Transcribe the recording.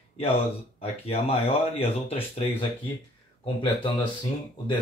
E aqui a maior e as outras três aqui, completando assim o desenho.